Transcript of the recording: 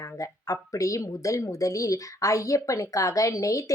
அப்படி முதல் முதலில் ஐயப்பனுக்காக நெய்.